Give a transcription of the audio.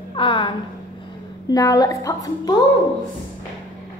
And now let's pop some balls.